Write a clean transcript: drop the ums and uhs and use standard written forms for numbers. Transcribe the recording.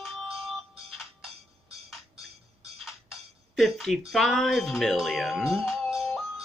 55 million.